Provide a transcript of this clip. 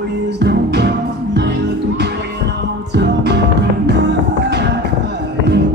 Years no call. Now you're looking pretty in a hotel bar and I.